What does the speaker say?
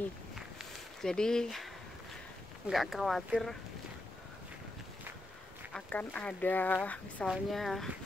Jadi nggak khawatir akan ada misalnya.